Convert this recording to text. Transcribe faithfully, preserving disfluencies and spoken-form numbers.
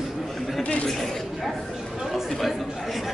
I'll see myself.